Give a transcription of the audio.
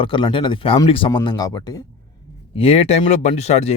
వర్కర్లు అంటే నాది ఫ్యామిలీకి సంబంధం కాబట్టి ఏ టైంలో బండి స్టార్ట్.